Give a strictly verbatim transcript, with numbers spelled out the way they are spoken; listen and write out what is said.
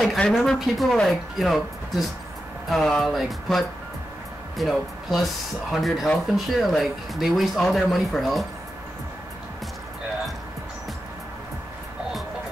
Like, I remember people like, you know, just uh like put, you know, plus a hundred health and shit. Like, they waste all their money for health. Yeah. Oh,